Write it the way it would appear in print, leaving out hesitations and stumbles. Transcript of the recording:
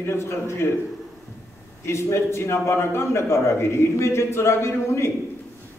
Իրենց խղճի հետ։ Իսկ մեր ծինաբանական նկարագիրը իր մեջ այդ ծրագիրը ունի։